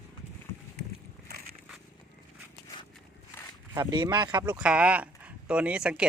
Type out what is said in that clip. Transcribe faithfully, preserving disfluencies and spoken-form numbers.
ขับดีมากครับลูกค้า ตัวนี้สังเกต